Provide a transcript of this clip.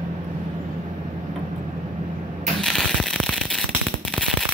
(no speech)